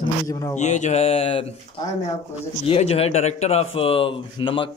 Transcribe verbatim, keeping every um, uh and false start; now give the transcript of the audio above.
ये जो है ये जो है डायरेक्टर ऑफ नमक।